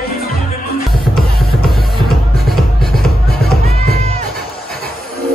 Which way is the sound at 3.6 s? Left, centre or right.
Centre.